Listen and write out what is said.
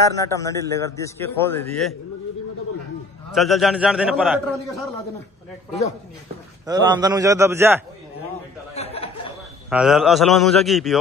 यार नट हमने ढीले कर दिए इसके, खोल दे दिए। चल चल, जान जान देने पर। रामधनु जगह दब जा। हाँ यार, असल में जगह पियो।